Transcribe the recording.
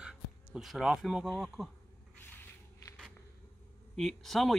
Odšrafimo ga ovako. I samo